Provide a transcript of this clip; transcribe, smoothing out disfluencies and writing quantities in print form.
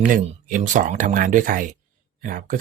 M1 M2 ทำงานด้วยใครนะครับก็